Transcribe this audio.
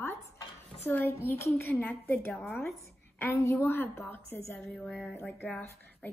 So like you can connect the dots and you won't have boxes everywhere, like graph, like.